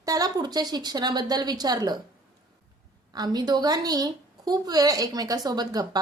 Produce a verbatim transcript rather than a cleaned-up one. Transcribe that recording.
त्याला पुढच्या शिक्षणाबद्दल विचारलं. आम्ही दोघांनी खूप वेळ एकमेकासोबत गप्पा.